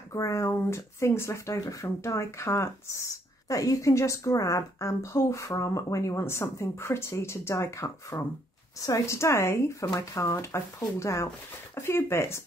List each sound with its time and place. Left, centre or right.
0.1 s speech: left